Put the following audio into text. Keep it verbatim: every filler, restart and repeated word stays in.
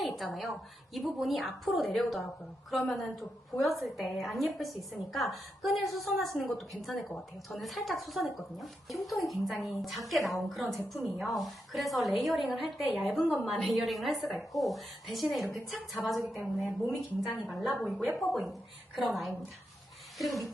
있잖아요. 이 부분이 앞으로 내려오더라고요. 그러면은 좀 보였을 때 안 예쁠 수 있으니까 끈을 수선하시는 것도 괜찮을 것 같아요. 저는 살짝 수선했거든요. 흉통이 굉장히 작게 나온 그런 제품이에요. 그래서 레이어링을 할 때 얇은 것만 레이어링을 할 수가 있고 대신에 이렇게 착 잡아주기 때문에 몸이 굉장히 말라 보이고 예뻐 보이는 그런 아이입니다. 그리고 밑에